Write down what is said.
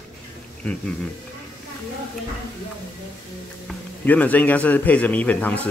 原本这应该是配着米粉汤吃。